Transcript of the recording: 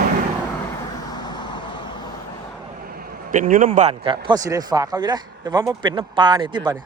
เป็นอยู่นำบ้านก็พอสิได้ฝากเขาอยู่เด้ แต่ว่ามาเป็นนำป่านี่ติบัดนี้